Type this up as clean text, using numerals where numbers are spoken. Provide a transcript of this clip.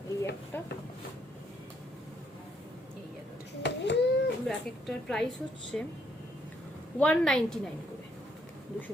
এই একটা, এই একটা। এগুলো এক একটার প্রাইস হচ্ছে 199 করে, 200।